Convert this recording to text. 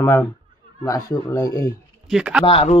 Mal la shuh lei ei. Ba ruh.